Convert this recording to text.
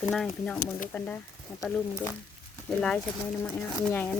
ขึ้นมาให้พี่น้องเบิ่งดูกันได้ให้ปลาลุงดู ได้หลายสักได้หน่อไม้เนาะใหญ่อัน